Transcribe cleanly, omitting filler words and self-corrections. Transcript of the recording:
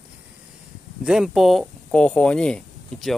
前方後方に一応。